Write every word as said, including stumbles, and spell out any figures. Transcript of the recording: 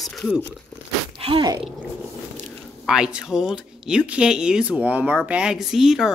Poop. Hey. I told you can't use Walmart bags either.